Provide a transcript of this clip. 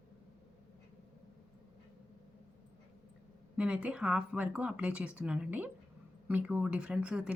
నేనైతే హాఫ్ వరకు అప్లై చేస్తున్నానండి. మీకు డిఫరెన్స్.